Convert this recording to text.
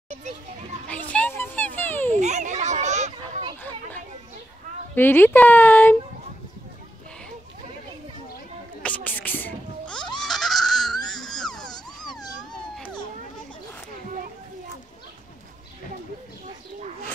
Beritan. Kıs kıs kıs.